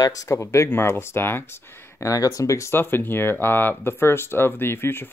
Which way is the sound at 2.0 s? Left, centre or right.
Left.